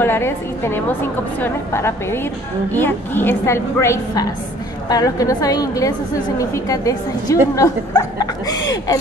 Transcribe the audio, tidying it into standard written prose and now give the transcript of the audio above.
Y tenemos 5 opciones para pedir. Y aquí está el breakfast. Para los que no saben inglés, eso significa desayuno.